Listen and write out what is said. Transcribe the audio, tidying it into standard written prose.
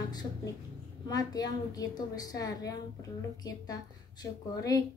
Maksud nikmat yang begitu besar yang perlu kita syukuri.